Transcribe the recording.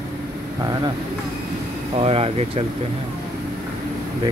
है ना। और आगे चलते हैं।